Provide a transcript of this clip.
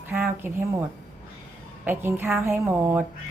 ข้าวกินให้หมด ไปกินข้าวให้หมด